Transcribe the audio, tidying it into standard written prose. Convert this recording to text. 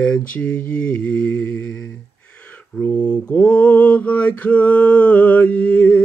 记忆。如果还可以。